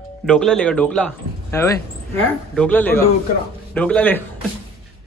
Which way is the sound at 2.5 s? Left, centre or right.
Centre.